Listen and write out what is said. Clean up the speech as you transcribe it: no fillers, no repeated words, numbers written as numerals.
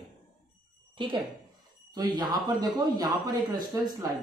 ठीक है। तो यहां पर देखो, यहां पर एक रेजिस्टेंस लाइन।